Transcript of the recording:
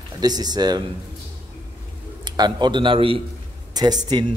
This is an ordinary testing.